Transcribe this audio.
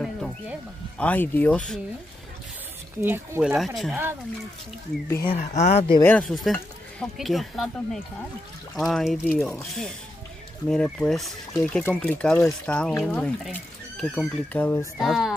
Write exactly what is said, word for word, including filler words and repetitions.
Me los llevan. Ay, Dios. Sí. Hijuelacha. Vera, ah, de veras usted. Poquitos platos me dejaron. Ay, Dios. Sí. Mire, pues, qué, qué complicado está, hombre. Sí, hombre. Qué complicado está. Ah.